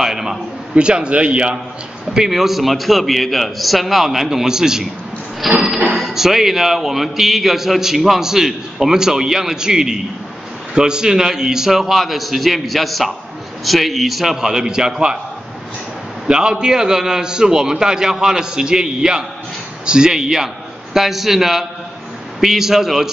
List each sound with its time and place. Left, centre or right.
0.0 s a sound: centre
0.7 s a man's voice: centre
2.0 s a man's voice: centre
5.4 s a man's voice: centre
16.3 s a man's voice: centre